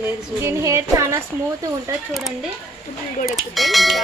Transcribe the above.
దీని హెయిర్ చాలా స్మూత్ ఉంటుంది చూడండి. పురుగులు కూడా ఎక్కుతాయి.